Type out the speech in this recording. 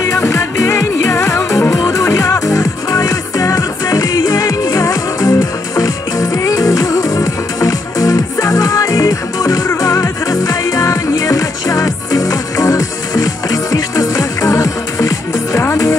Мгновеньем буду я твое сердцебиенье и тенью за двоих буду рвать расстояние на части пока. Прости, что строка местами.